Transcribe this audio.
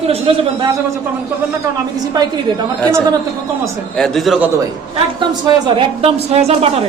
করে শুনে যাবেন ভাই, আজে বাজে কমেন্ট করবেন না, কারণ আমি দিছি পাইকারি রেট, আমার কেনা দামের থেকে কম আছে। দুই জোড়া কত ভাই? একদম 6000, একদম 6000 বাটারে।